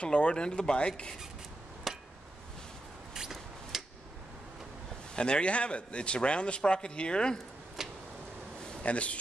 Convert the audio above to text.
To lower it into the bike. And there you have it. It's around the sprocket here, and the